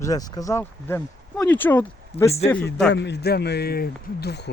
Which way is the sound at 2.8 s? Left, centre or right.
Left.